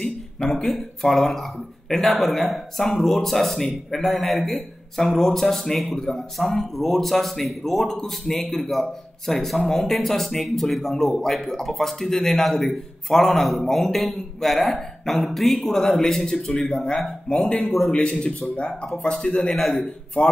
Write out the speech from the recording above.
நமக்கு follow on ஆகுது. ரெண்டாவது பாருங்க, some roads R snake. ரெண்டாவது என்ன இருக்கு? Some roads R snake கொடுக்குறாங்க. Some roads R snake, ரோடுக்கும் snake இருக்கா? Sorry, some mountains R ஸ்னேக்னு சொல்லியிருக்காங்களோ வாய்ப்பு. அப்போ ஃபர்ஸ்ட் இது என்ன ஆகுது? ஃபாலோ ஆன் ஆகுது. மவுண்டைன் வேற, நமக்கு ட்ரீ கூட தான் ரிலேஷன்ஷிப் சொல்லியிருக்காங்க, மவுண்டைன் கூட ரிலேஷன்ஷிப் சொல்ல. அப்போ ஃபர்ஸ்ட் இது வந்து என்ன ஆகுது? ஃபாலோ.